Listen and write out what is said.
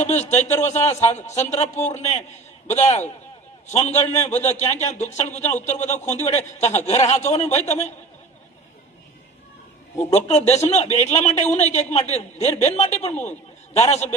ચૈતર વસાવા સંતરામપુર ને બધા સોનગઢ ને બધા ક્યાં ક્યાં દક્ષિણ ગુજરાત, ઉત્તર બધા ખૂંદી વડે ઘર હાચવો ને ભાઈ તમે. ડોક્ટર દેશનો એટલા માટે એવું નહીં કે એક માટે, બેન માટે પણ ધારાસભ્ય.